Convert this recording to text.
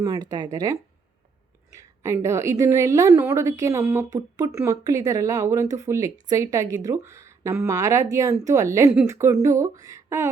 ಮಾಡ್ತಾ ಇದ್ದಾರೆ. ಆ್ಯಂಡ್ ಇದನ್ನೆಲ್ಲ ನೋಡೋದಕ್ಕೆ ನಮ್ಮ ಪುಟ್ಟ ಪುಟ್ಟ ಮಕ್ಕಳಿದಾರಲ್ಲ, ಅವರಂತೂ ಫುಲ್ ಎಕ್ಸೈಟ್ ಆಗಿದ್ದರು. ನಮ್ಮ ಆರಾಧ್ಯ ಅಂತೂ ಅಲ್ಲೇ ನಿಂತ್ಕೊಂಡು.